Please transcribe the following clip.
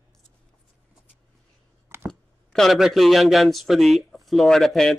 Connor Brickley, Young Guns for the Florida Panthers.